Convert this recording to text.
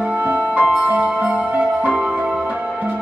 (no speech)